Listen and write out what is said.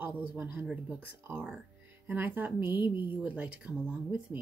All those 100 books are. And I thought maybe you would like to come along with me.